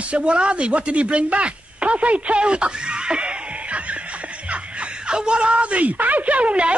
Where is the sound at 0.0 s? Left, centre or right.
Right.